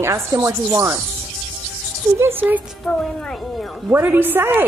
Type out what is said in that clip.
Ask him what he wants. He just whispered in my ear. What did he say?